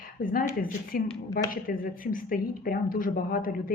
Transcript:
Ви знаєте, за цим, бачите, за цим стоїть прям дуже багато людей.